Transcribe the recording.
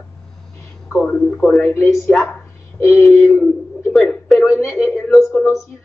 Con la iglesia. Bueno, pero los conocí.